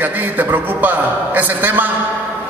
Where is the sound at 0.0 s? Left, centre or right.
Right.